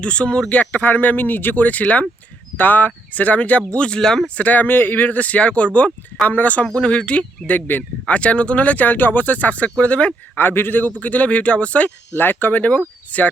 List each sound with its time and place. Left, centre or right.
0.0 s speech: centre
4.4 s speech: left
10.3 s speech: left
12.1 s speech: left
13.1 s a sound: left